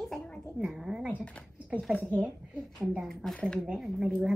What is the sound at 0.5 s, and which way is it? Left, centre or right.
Speech, centre.